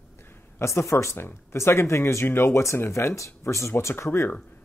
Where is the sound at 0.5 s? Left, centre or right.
Left.